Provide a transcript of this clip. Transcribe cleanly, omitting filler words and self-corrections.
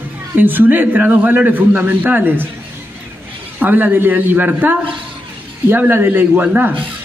En su letra dos valores fundamentales. Habla de la libertad y habla de la igualdad.